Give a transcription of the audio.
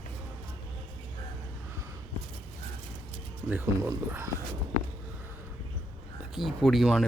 দেখুন বন্ধুরা, কি পরিমাণে।